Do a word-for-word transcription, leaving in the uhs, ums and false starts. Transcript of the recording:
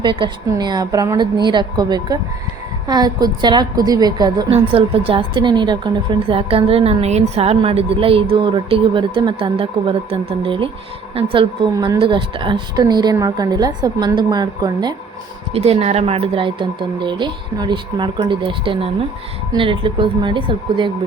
ಬೇಕಷ್ಟು ಪ್ರಮಾಣದ ನೀರು ಹಾಕ್ಕೋಬೇಕು. ಕು ಚೆನ್ನಾಗಿ ಕುದಿಬೇಕದು. ನಾನು ಸ್ವಲ್ಪ ಜಾಸ್ತಿನೇ ನೀರು ಹಾಕ್ಕೊಂಡೆ ಫ್ರೆಂಡ್ಸ್, ಯಾಕಂದರೆ ನಾನು ಏನು ಸಾರು ಮಾಡಿದ್ದಿಲ್ಲ, ಇದು ರೊಟ್ಟಿಗೂ ಬರುತ್ತೆ ಮತ್ತು ಅನ್ನಕ್ಕೂ ಬರುತ್ತೆ ಅಂತಂದೇಳಿ ನಾನು ಸ್ವಲ್ಪ ಮಂದಗೆ ಅಷ್ಟು ಅಷ್ಟು ನೀರೇನು ಮಾಡ್ಕೊಂಡಿಲ್ಲ, ಸ್ವಲ್ಪ ಮಂದಗೆ ಮಾಡಿಕೊಂಡೆ. ಇದೇನಾರ ಮಾಡಿದ್ರೆ ಆಯ್ತು ಅಂತಂದೇಳಿ ನೋಡಿ ಇಷ್ಟು ಮಾಡ್ಕೊಂಡಿದ್ದೆ ಅಷ್ಟೇ ನಾನು. ಇನ್ನು ರೆಟ್ಲಿ ಕ್ಲೋಸ್ ಮಾಡಿ ಸ್ವಲ್ಪ ಕುದಿಯೋಕೆ.